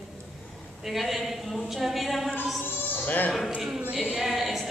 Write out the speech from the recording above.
Regale mucha vida más. Amén. Porque ella está.